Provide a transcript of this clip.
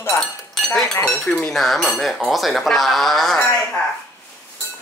ก่อน เฮ้ยของฟิลมีน้ำอ่ะแม่อ๋อใส่น้ำปลาร้า ใช่ค่ะ